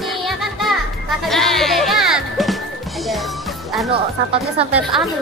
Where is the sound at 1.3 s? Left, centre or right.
Centre.